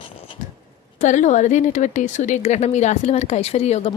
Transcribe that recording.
త్వరలో అరుదైనటువంటి సూర్యగ్రహణం ఈ రాశుల వారికి ఐశ్వర్య యోగం.